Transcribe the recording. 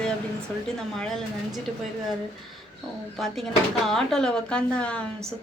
அப்படின்னு சொல்லிட்டு இந்த மழையில் நனைஞ்சிட்டு போயிருக்காரு. பார்த்தீங்கன்னாக்கா ஆட்டோவில் உக்காந்தா.